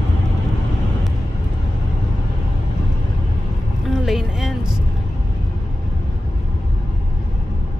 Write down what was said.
Lane ends.